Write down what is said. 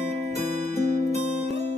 (no speech)